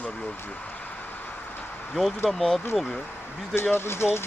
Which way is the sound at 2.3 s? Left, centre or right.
Centre.